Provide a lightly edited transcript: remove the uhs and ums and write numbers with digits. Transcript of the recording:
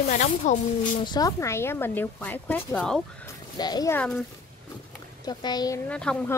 Mà đóng thùng xốp này á, mình đều phải khoét lỗ để cho cây nó thông hơi.